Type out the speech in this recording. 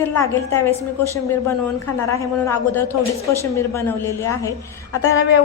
लागेल त्यावेळेस मी कोशिंबीर बनवून खाणार आहे, म्हणून अगोदर थोडीच कोशिंबीर बनवलेली आहे. आता याला.